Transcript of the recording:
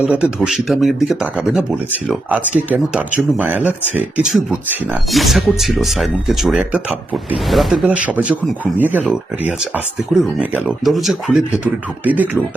রাতে ধর্ষিতা মেয়ের দিকে তাকাবে না বলেছিল, আজকে কেন তার জন্য মায়া লাগছে কিছুই বুঝছি না। ইচ্ছা করছিল সাইমনকে জোরে একটা থাপ্পড় দিই। রাতের বেলা সবাই যখন ঘুমিয়ে গেল, রিয়াজ আস্তে করে রুমে গেল। দরজা খুলে ভেতরে ঢুকতেই দেখলো।